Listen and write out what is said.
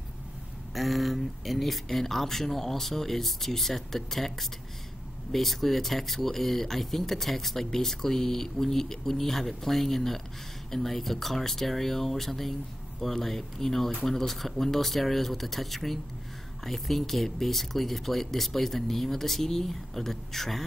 And optional also is to set the text. Basically, the text will, I think the text, like basically when you have it playing in like a car stereo or something, or like, you know, like one of those stereos with a touchscreen, I think it basically displays the name of the CD or the track.